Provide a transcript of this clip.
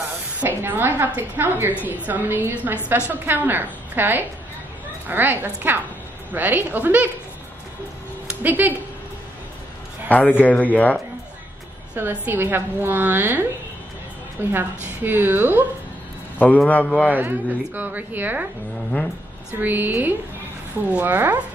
Okay, now I have to count your teeth, so I'm going to use my special counter, okay? All right, let's count. Ready? Open big. Big, big. Alligator, yeah. So let's see, we have one, we have two. Oh, we don't have no All right, let's go over here. 3, 4.